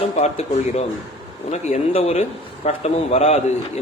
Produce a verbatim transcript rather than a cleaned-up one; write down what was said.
பார்த்து கொள்கிறோம், உனக்கு எந்த ஒரு கஷ்டமும் வராது.